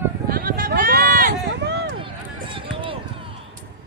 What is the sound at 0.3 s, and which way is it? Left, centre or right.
Run, right.